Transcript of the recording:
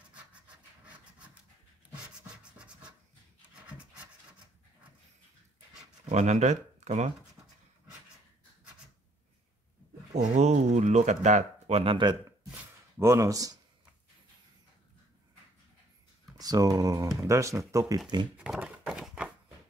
100, come on. Oh, look at that, 100 bonus. So there's no 250.